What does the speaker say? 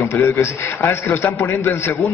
Un periódico dice, ah, es que lo están poniendo en segundo.